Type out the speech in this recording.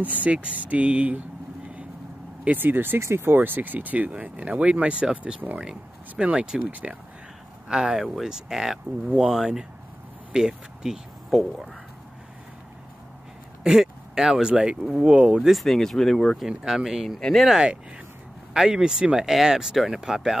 160, it's either 64 or 62, and I weighed myself this morning. It's been like 2 weeks now. I was at 154. I was like, whoa, this thing is really working. I mean, and then I even see my abs starting to pop out.